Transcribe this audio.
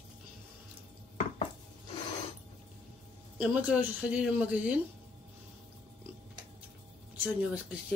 И мы, короче, сходили в магазин. Сегодня воскресенье.